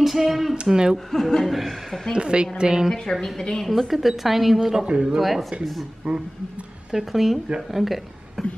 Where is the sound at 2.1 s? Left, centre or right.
Right.